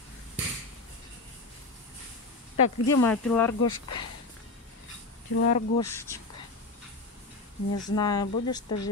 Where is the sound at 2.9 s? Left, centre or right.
Centre.